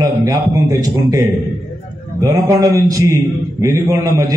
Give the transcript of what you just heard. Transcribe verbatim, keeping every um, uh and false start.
జ్ఞాపకం తెచ్చుకుంటే దొనకొండ నుంచి వెలిగొండ మధ్య.